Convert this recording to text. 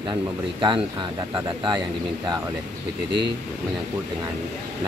Dan memberikan data-data yang diminta oleh UPTD menyangkut dengan.